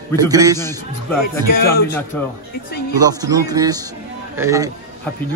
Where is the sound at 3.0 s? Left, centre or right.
Centre.